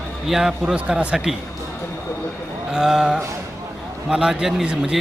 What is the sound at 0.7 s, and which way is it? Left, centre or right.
Speech, centre.